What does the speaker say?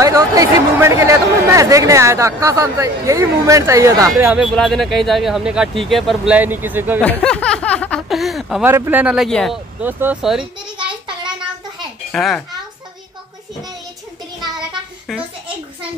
भाई दोस्तों इसी मूवमेंट के लिए तो मैं मैच देखने आया था, कसम से यही मूवमेंट चाहिए था। हमें बुला देना कहीं जाके, हमने कहा ठीक है, पर बुलाया नहीं किसी को भी। हमारे प्लान अलग ही है। तो दोस्तों सॉरी। गाइस तगड़ा नाम तो है। हाँ। आप सभी को किसी ने ये छुंतरी नाम रखा तो उसे एक घुसन।